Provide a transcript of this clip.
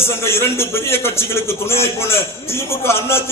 என்ற இரண்டு பெரிய கட்சிகளுக்கு துணையாய் போன திமுக அண்ணா.